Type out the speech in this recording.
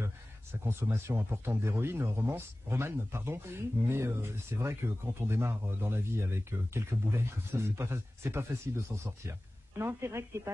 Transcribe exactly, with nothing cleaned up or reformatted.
Sa consommation importante d'héroïne, romance, romane, pardon. Oui. Mais euh, c'est vrai que quand on démarre dans la vie avec euh, quelques boulets comme ça, c'est pas, fa- c'est pas facile de s'en sortir. Non, c'est vrai que c'est pas.